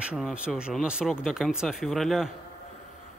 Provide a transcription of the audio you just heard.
Все уже. У нас срок до конца февраля.